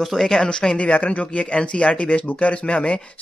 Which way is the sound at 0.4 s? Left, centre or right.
Centre.